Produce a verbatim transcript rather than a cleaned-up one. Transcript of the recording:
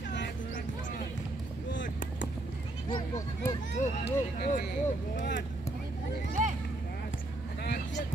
Move, move, move, move, move, move, move.